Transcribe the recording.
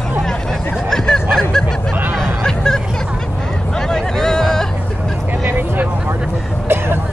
I'm like,